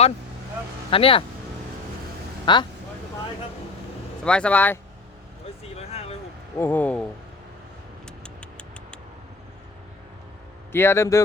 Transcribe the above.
อน คันเนี้ย ฮะ สบายครับ สบายสบาย 104 105 106 โอ้โห เกียร์เดิมๆ